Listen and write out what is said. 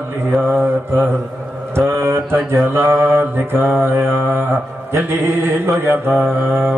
تجلالك يا جليل يا.